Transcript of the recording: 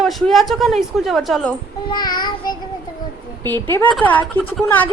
শুয়ে আছো কেন? স্কুল যাবো চলো। পেটে ব্যথা? কিছুক্ষণ আগে।